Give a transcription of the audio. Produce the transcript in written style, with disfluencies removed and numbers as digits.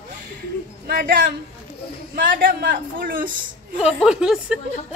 Madam. Madam, mafulus. Mafulus.